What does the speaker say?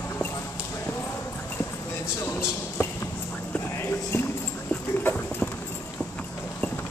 Man, chill.